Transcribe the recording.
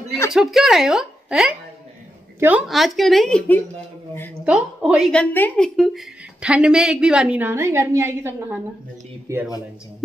छुप क्यों रहे हो हैं? क्यों आज क्यों नहीं? तो वही गंदे, ठंड में एक भी बार नहीं नहाना, गर्मी आएगी तब नहाना। मैं लीप ईयर वाला इंसान।